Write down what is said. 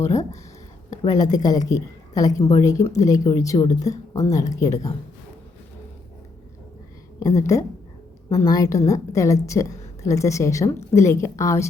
വെള്ളത്തിൽ കലക്കി തിളയ്ക്കുമ്പോഴേക്കും ഇതിലേക്ക് ഒഴിച്ചു കൊടുത്ത് ഒന്ന് ഇളക്കിയെടുക്കാം. എന്നിട്ട് നന്നായിട്ടൊന്ന് തിളച്ച ശേഷം ഇതിലേക്ക് ആവശ്യം.